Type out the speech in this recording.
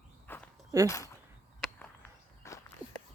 เอ๊ะ